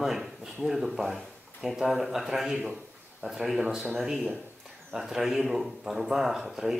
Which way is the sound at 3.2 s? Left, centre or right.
Right.